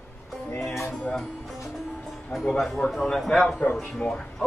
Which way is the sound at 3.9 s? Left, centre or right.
Centre.